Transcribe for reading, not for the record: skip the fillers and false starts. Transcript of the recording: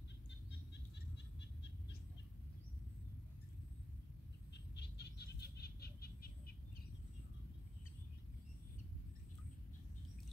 (no speech)